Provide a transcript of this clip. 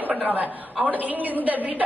பண்றவன். அவனுக்கு இங்க இந்த வீட்டை.